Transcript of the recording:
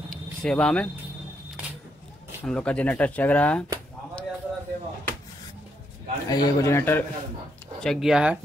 सेवा में। हम लोग का जनरेटर चल रहा है, ये जनरेटर चल गया है।